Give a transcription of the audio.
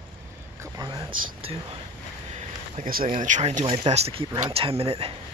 A couple more minutes, two. Like I said, I'm going to try and do my best to keep around 10-minute.